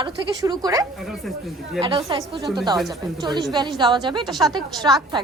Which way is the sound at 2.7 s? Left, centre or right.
Centre.